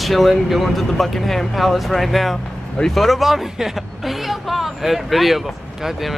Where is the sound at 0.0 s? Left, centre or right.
Centre.